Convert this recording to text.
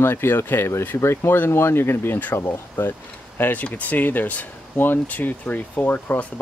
Might be okay, but if you break more than one, you're going to be in trouble. But as you can see, there's 1, 2, 3, 4 across the